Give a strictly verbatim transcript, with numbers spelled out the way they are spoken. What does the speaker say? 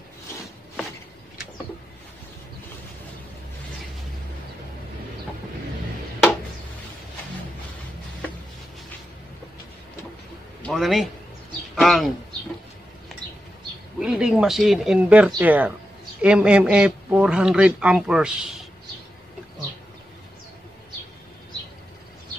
Mao na ni ang welding machine inverter M M A four hundred amperes.